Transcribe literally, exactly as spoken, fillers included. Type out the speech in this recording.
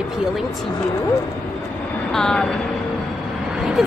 Appealing to you, um, you can